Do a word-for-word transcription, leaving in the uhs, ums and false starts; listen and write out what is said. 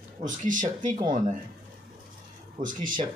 उसकी शक्ति कौन है? उसकी शक्ति।